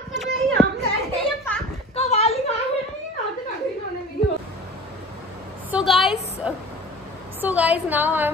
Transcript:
So guys, now I'm